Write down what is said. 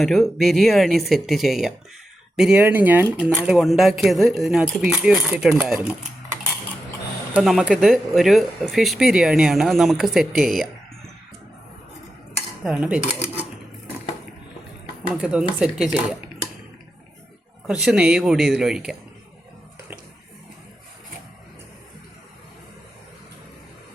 ഒരു ബിരിയാണി സെറ്റ് ചെയ്യാം. ബിരിയാണി ഞാൻ ഇന്നാൾ ഉണ്ടാക്കിയത് ഇതിനകത്ത് വീഡിയോ ഇട്ടിട്ടുണ്ടായിരുന്നു. അപ്പം നമുക്കിത് ഒരു ഫിഷ് ബിരിയാണിയാണ്, അത് നമുക്ക് സെറ്റ് ചെയ്യാം. ഇതാണ് ബിരിയാണി. നമുക്കിതൊന്ന് സെറ്റ് ചെയ്യാം. കുറച്ച് നെയ്യ് കൂടി ഇതിലൊഴിക്കാം.